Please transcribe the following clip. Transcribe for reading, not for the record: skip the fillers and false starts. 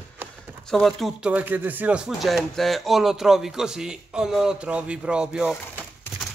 Soprattutto perché il Destino Sfuggente o lo trovi così o non lo trovi proprio.